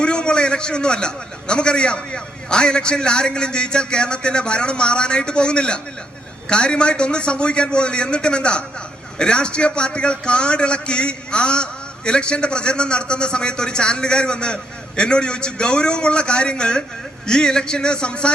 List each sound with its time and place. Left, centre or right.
0.0 s a man's voice: centre